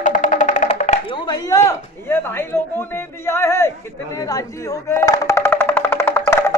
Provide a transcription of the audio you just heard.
क्यों भैया, ये भाई लोगों ने दिया है, कितने राजी हो गए।